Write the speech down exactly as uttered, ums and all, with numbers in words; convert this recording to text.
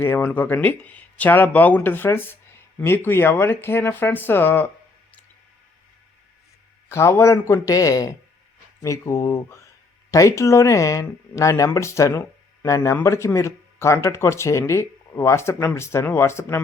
ఏమనుకోకండి. చాలా బాగుంటుంది ఫ్రెండ్స్. మీకు ఎవరికైనా ఫ్రెండ్స్ కావాలనుకుంటే మీకు టైటిల్లోనే నా నెంబర్ ఇస్తాను. నా నెంబర్కి మీరు కాంటాక్ట్ కూడా చేయండి. వాట్సాప్ నెంబర్ ఇస్తాను. WhatsApp number.